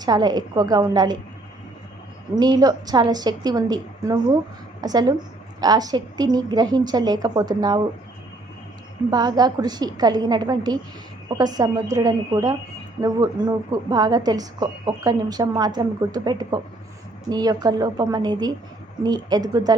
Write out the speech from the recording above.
చాలా ఎక్కువగా ఉండాలి. నీలో చాలా శక్తి ఉంది. నువ్వు అసలు ఆ శక్తిని గ్రహించలేకపోతున్నావు. బాగా కృషి కలిగినటువంటి ఒక సముద్రుడని కూడా నువ్వు బాగా తెలుసుకో. ఒక్క నిమిషం మాత్రం గుర్తుపెట్టుకో. నీ యొక్క లోపం అనేది నీ ఎదుగుదల.